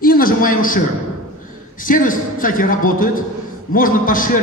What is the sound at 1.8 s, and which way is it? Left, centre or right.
A man's voice, left.